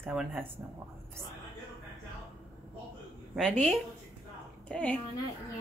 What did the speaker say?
That one has no olives. Ready? Okay. No, not yet.